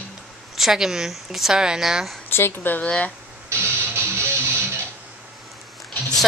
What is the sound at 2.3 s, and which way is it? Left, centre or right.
Speech, left.